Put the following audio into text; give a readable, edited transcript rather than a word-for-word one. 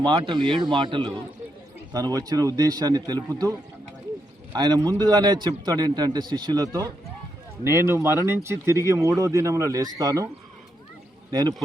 మాటలు, 7 మాటలు తను వచ్చిన ఉద్దేశాన్ని తెలుపుతూ ఆయన ముందుగానే చెప్తాడు ఏంటంటే శిష్యులతో, నేను మరణించి తిరిగి మూడో దినంలో లేస్తాను, నేను.